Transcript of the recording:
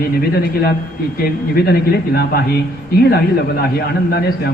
निवेदन केले तिला पाही. तिही लागली लवलाही आनंदाने.